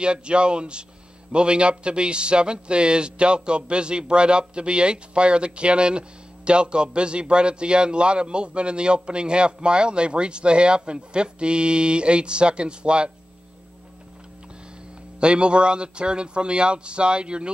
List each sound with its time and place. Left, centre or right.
0.0 s a man's voice: right
15.1 s a man's voice: right